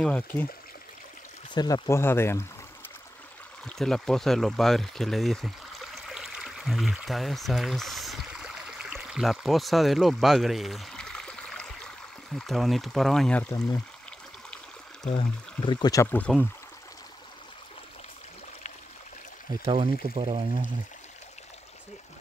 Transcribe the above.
Aquí, esta es la poza de los bagres que le dicen. Ahí está, esa es la poza de los bagres. Está bonito para bañar también. Está rico chapuzón. Ahí está bonito para bañar. Sí.